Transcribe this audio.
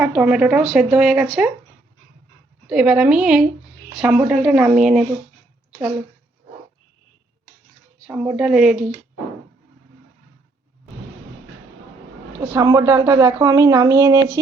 আর টমেটোটাও সেদ্ধ হয়ে গেছে। তো এবার আমি এই সাম্বর ডালটা নামিয়ে নেব। চলো, সাম্বর ডাল রেডি। তো সাম্বর ডালটা দেখো আমি নামিয়ে এনেছি।